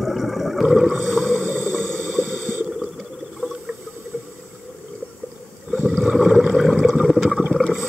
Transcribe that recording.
(no speech)